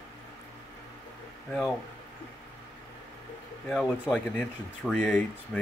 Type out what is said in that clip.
Well, yeah, it looks like an inch and 3/8